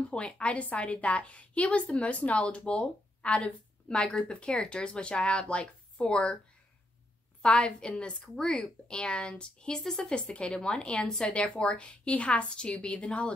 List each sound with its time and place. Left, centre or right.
0.1 s a woman's voice: left
7.4 s a woman's voice: centre
9.8 s speech: centre
10.1 s a woman's voice: centre